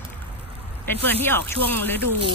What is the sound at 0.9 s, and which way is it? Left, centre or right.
Speech, centre.